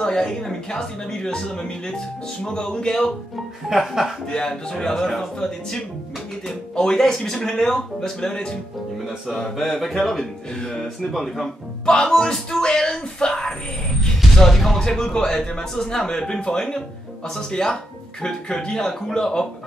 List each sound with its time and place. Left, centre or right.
0.0 s speech: centre
3.6 s speech: centre
4.3 s speech: centre
11.8 s speech: centre
14.3 s music: centre
14.8 s speech: centre